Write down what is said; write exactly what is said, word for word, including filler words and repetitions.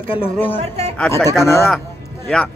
Carlos Rojas. Hasta, hasta Canadá. Ya.